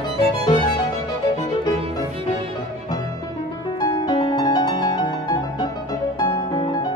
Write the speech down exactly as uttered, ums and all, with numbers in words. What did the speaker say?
(no speech)